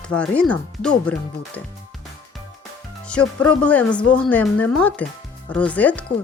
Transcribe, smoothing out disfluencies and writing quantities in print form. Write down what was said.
Тваринам добрим бути. Щоб проблем з вогнем не мати, розетку.